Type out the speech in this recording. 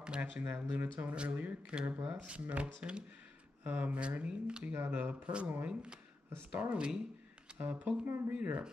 Matching that Lunatone earlier, Karrablast, Meltan, Marinine. We got a Purrloin, a Starly, a Pokemon Breeder.